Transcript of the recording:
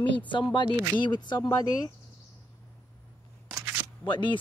Meet somebody, be with somebody, but these